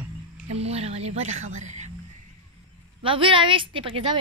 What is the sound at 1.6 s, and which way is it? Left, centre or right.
Whispering, centre.